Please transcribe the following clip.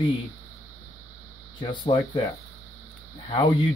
Just like that. How you